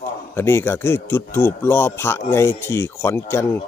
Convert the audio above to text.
อันนี้ก็คือจุดธูปหล่อพระใหญ่ที่ขอนแก่น